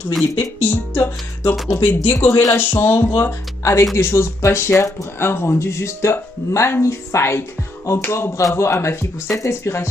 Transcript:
Trouver des pépites. Donc, on peut décorer la chambre avec des choses pas chères pour un rendu juste magnifique. Encore bravo à ma fille pour cette inspiration.